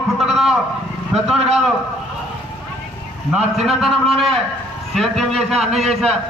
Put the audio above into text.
పుట్టుకతో పెద్దోడు కాదు, నా చిన్నతనంలోనే సేద్యం చేశా, అన్ని చేశా.